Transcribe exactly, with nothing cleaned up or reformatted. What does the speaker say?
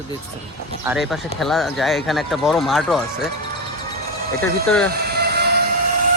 দেখছেন। আর এই পাশে খেলা যায়, এখানে একটা বড় মাঠও আছে। এটার ভিতরে।